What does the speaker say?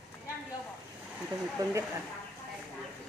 เบิ่งเด้อค่ะ